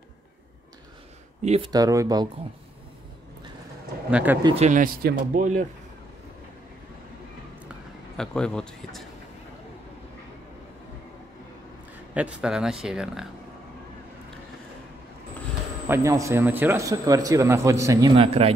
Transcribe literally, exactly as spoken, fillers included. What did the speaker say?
И второй балкон. Накопительная система, бойлер. Такой вот вид. Это сторона северная. Поднялся я на террасу. Квартира находится не на окраине.